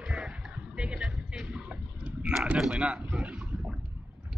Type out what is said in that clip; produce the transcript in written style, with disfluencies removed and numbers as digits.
Big enough to take. Nah, definitely not.